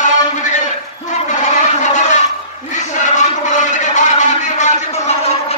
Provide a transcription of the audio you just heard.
আওয়ামী লীগের যুগ্ম সাধারণ সম্পাদক, ঈশ্বরগঞ্জ উপজেলা থেকে বারবার নির্বাচিত।